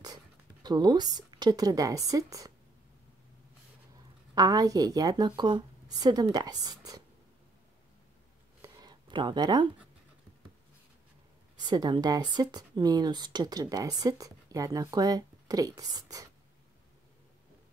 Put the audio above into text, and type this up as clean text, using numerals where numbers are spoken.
plus 40, a je jednako 70. Provera. 70 minus 40 jednako je 30.